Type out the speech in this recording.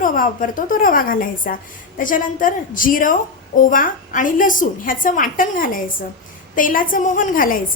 रवा वापरतो तो रवा घालायचा. त्याच्यानंतर जिरं, ओवा आणि लसूण ह्याचं वाटण घालायचं, तेलाचं मोहन घालायचं.